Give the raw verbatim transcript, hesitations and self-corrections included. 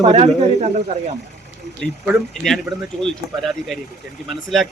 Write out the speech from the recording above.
പരാതിക്കാരി താങ്കൾക്കറിയാമോ? ഇപ്പോഴും ഞാൻ ഇവിടെ നിന്ന് ചോദിച്ചു പരാതിക്കാരിയെ കുറിച്ച്. എനിക്ക് മനസ്സിലാക്കി.